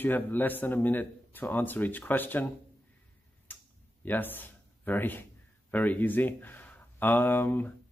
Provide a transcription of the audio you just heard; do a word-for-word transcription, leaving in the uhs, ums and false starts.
You have less than a minute to answer each question. Yes, very, very easy. Um,